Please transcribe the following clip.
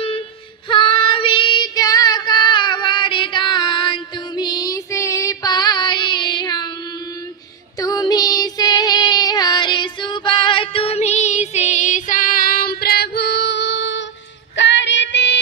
हाँ, विद्या का वरदान तुम्ही से पाए हम। तुम्ही से है हर सुबह, तुम्ही से शाम प्रभु। करते।